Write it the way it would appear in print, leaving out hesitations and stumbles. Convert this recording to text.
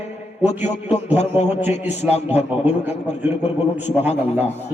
অতি উত্তম ধর্ম হচ্ছে ইসলাম ধর্ম। বলুন একবার জোরে করে বলুন সুবহানাল্লাহ।